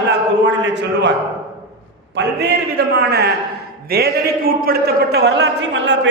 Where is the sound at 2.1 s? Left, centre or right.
Right.